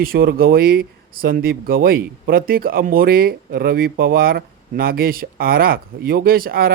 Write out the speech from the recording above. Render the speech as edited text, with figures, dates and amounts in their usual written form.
Kishore Gavai, Sandeep Gavai, Pratik Ambhore, Ravi Pawar, Nagesh Arakh, Yogesh Arakh.